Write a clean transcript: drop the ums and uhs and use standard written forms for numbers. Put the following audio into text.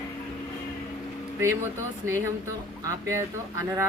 ప్రేమతో, స్నేహంతో, ఆప్యాయతతో.